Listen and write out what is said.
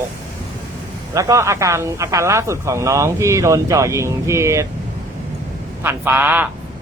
แล้วก็อาการล่าสุดของน้องที่โดนจ่อยิงที่ ผ่านฟ้า